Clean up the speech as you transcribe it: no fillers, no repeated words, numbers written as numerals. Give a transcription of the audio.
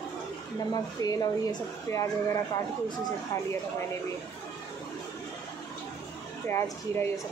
नमक, तेल और ये सब प्याज वगैरह काट के उसी से खा लिया था मैंने भी, प्याज खीरा ये सब।